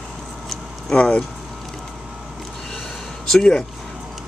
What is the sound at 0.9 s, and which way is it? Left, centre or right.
Speech, left.